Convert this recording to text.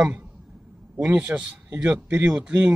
У них сейчас идет период линьки.